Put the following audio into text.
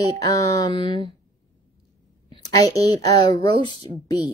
I ate a roast beef.